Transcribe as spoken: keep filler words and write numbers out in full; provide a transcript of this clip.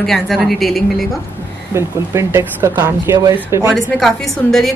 Organza का detailing मिलेगा। बिल्कुल पिंटेक्स का काम किया हुआ है इस पे। और इसमें काफी सुंदर ये।